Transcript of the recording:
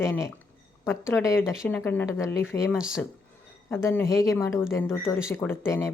ಪತ್ರೊಡೆ ದಕ್ಷಿಣ ಕನ್ನಡದಲ್ಲಿ ಫೇಮಸ್ಸು. ಅದನ್ನು ಹೇಗೆ ಮಾಡುವುದೆಂದು ತೋರಿಸಿಕೊಡುತ್ತೇನೆ.